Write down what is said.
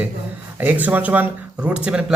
X সমান সমান √7।